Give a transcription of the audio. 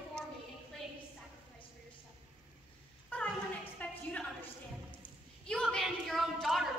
For me and claim his sacrifice for yourself. But I wouldn't expect you to understand. You abandoned your own daughter.